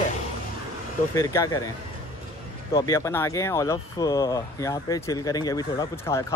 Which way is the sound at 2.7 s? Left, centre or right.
Centre.